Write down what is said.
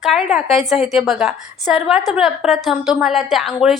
काय टाकायचं आहे ते बघा. सर्वात प्रथम तुम्हाला त्या आंघोळी.